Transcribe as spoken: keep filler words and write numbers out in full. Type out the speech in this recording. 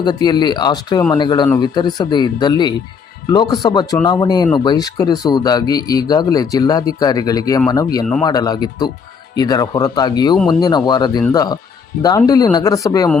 ಗತಿಯಲ್ಲಿ ಆಶ್ರಯ ಮನೆಗಳನ್ನು ವಿತರಿಸದೇ ಇದ್ದಲ್ಲಿ ಲೋಕಸಭಾ ಚುನಾವಣೆಯನ್ನು ಬಹಿಷ್ಕರಿಸುವುದಾಗಿ ಈಗಾಗಲೇ ಜಿಲ್ಲಾಧಿಕಾರಿಗಳಿಗೆ ಮನವಿಯನ್ನು ಮಾಡಲಾಗಿತ್ತು. ಇದರ ಹೊರತಾಗಿಯೂ ಮುಂದಿನ ವಾರದಿಂದ ದಾಂಡೇಲಿ ನಗರಸಭೆಯ.